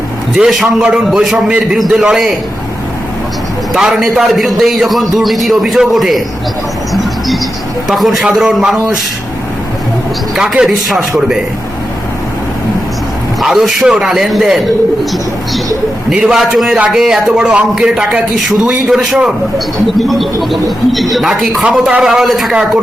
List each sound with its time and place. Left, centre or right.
0.3 s a man's voice: centre
3.8 s a man's voice: centre
6.9 s music: centre
7.9 s a man's voice: centre
10.6 s speech: centre
13.4 s a man's voice: centre
16.0 s a man's voice: centre